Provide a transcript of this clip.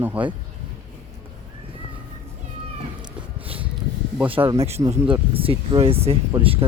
হয়। বসার অনেক সুন্দর সুন্দর সিট রয়েছে, পরিষ্কার।